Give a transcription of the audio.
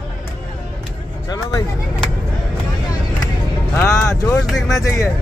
चलो भाई, हाँ जोश दिखना चाहिए।